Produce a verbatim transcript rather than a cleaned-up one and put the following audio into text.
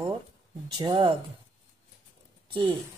Jug. K.